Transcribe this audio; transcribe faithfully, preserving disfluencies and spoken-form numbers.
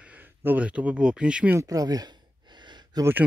Dobra, to by było pięć minut prawie. Zobaczymy.